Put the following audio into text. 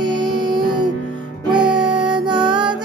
When